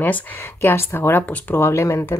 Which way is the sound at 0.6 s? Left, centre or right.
Left.